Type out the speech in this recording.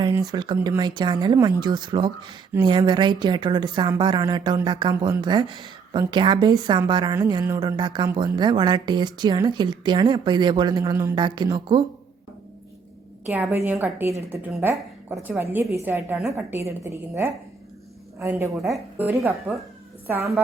Friends, welcome to my channel Manju's vlog. ഇന്ന് ഞാൻ variety ആയിട്ടുള്ളൊരു സാമ്പാറാണ് കേട്ടോ ഉണ്ടാക്കാൻ പോകുന്നത്. അപ്പം ക്യാബേജ് സാമ്പാറാണ് ഞാൻ ഇവിടെ ഉണ്ടാക്കാൻ പോകുന്നത്. വളരെ ടേസ്റ്റിയാണ്, ഹെൽത്തിയാണ്. അപ്പോൾ ഇതേപോലെ നിങ്ങളൊന്ന് ഉണ്ടാക്കി നോക്കൂ. ക്യാബേജ് ഞാൻ കട്ട് ചെയ്തെടുത്തിട്ടുണ്ട്. കുറച്ച് വലിയ പീസായിട്ടാണ് കട്ട് ചെയ്തെടുത്തിരിക്കുന്നത്. അതിന്റെ കൂടെ ഒരു കപ്പ് സാമ്പാർ.